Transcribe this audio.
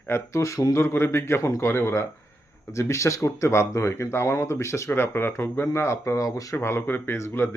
এত সুন্দর করে বিজ্ঞাপন করে ওরা যে বিশ্বাস করতে বাধ্য হয়। কিন্তু আমার মতো বিশ্বাস করে আপনারা ঠকবেন না। আপনারা অবশ্যই ভালো করে পেজগুলো।